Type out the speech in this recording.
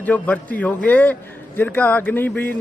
जो भर्ती होंगे, जिनका अग्निवीर।